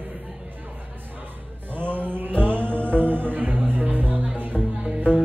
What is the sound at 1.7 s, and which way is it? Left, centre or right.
Music, right.